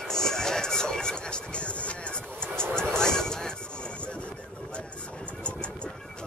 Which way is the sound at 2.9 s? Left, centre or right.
Centre.